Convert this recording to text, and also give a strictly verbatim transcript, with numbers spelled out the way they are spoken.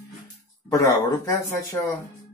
Правая рука сначала.